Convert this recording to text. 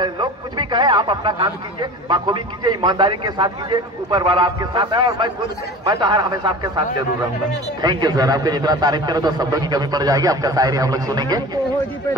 लोग कुछ भी कहे, आप अपना काम कीजिए, बाखूबी कीजिए, ईमानदारी के साथ कीजिए, ऊपर वाला आपके साथ है और मैं तो हर हमेशा आपके साथ जरूर रहूंगा। Thank you sir, आपके जितना तारीफ करो तो शब्दों की कमी पड़ जाएगी। आपका शायरी हम लोग सुनेंगे।